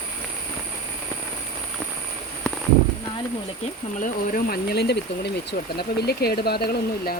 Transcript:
നാല് മൂലയ്ക്കും നമ്മൾ ഓരോ മഞ്ഞളിന്റെ വിത്തും കൂടി വെച്ച് കൊടുത്തിട്ടുണ്ട്. അപ്പോൾ വലിയ കേടുബാധകളൊന്നും ഇല്ലാതെ.